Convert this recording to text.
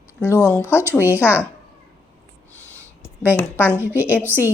หลวงพ่อฉุยค่ะ แบ่งปันพี่พี่ FC